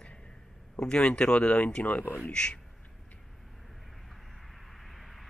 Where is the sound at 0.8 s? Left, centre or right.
Centre; by 2.2 s left.